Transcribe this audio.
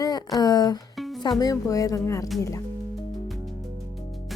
സമയം പോയതങ്ങ് അറിഞ്ഞില്ല.